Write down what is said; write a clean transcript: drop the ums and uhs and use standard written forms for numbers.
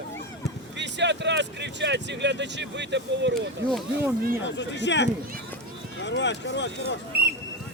50 раз кричать ці глядачі: "Бийте по воротам". Бегом, бегом меня. Хорош, хорош, хорош.